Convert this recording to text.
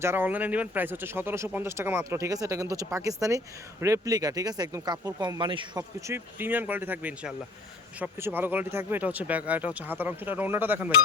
যারা অনলাইনে নেবেন প্রাইস হচ্ছে 1750 টাকা মাত্র, ঠিক আছে। এটা কিন্তু হচ্ছে পাকিস্তানি রেপ্লিকা, ঠিক আছে। একদম কাপড় কম, মানে সব কিছুই প্রিমিয়াম কোয়ালিটি থাকবে ইনশাআল্লাহ, সব কিছু ভালো কোয়ালিটি থাকবে। এটা হচ্ছে ব্যাক, এটা হচ্ছে হাতার অংশটা। এটা ওড়নাটা দেখান ভাইয়া।